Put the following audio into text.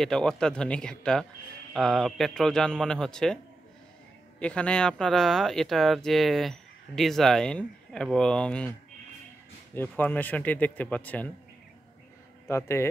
এটা অত্যাধুনিক একটা পেট্রোল যান মনে হচ্ছে। এখানে আপনারা এটার যে ডিজাইন এবং যে ফরমেশনটি দেখতে পাচ্ছেন, তাতে।